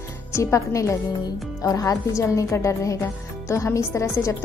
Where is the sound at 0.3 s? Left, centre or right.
Left.